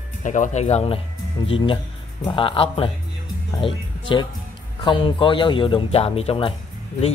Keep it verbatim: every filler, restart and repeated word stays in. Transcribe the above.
Đây các bác thấy gân này, zin nha, và ốc này. Đấy, sẽ không có dấu hiệu đụng chạm gì trong này. Lý.